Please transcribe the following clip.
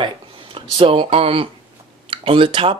Right. So on the top